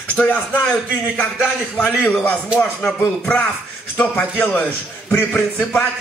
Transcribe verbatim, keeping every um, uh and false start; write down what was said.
Что я знаю, ты никогда не хвалил и, возможно, был прав. Что поделаешь, при принципате.